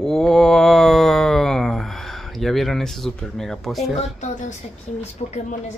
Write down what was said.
Wow. ¿Ya vieron ese super mega póster? Tengo todos aquí mis Pokémones.